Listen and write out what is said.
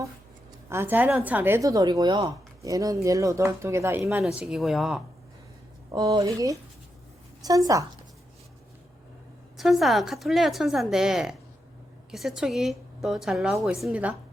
아, 자연창 레드돌이고요. 얘는 옐로우돌 두 개 다 2만원씩이고요. 여기 천사 카톨레아 천사인데 이렇게 세척이 또 잘 나오고 있습니다.